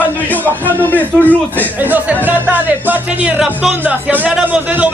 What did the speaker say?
Y yo bajándome sus luces. No se trata de Pache ni de Raptonda. Si habláramos de